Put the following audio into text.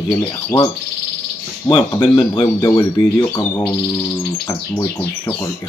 جميع اخوان. المهم قبل ما نبغيو نبداو الفيديو كنبغيو نقدموا لكم الشكر.